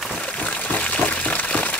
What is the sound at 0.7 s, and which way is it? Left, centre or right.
Liquid, left.